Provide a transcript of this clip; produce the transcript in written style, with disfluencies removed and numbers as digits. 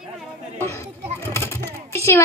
Shiva.